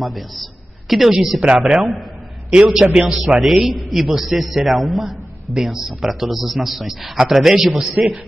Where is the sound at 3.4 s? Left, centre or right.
Centre.